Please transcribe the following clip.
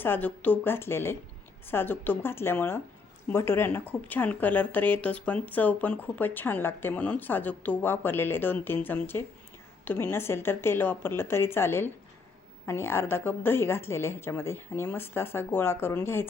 साजूक तूप घातलेले. साजूक तूप घातल्यामुळं भटुऱ्यांना खूप छान कलर तर येतोच, पण चव पण खूपच छान लागते, म्हणून साजूक तूप वापरलेले 2-3 चमचे. तुम्ही नसेल तर तेल वापरलं तरी चालेल. आणि अर्धा कप दही घातलेले ह्याच्यामध्ये आणि मस्त असा गोळा करून घ्यायचा.